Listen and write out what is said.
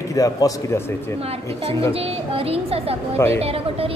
कितें कॉस्ट कितें आसा हेचे? मार्केटान म्हणजे रिंग्स आसा पळय, ते टेराकोटा.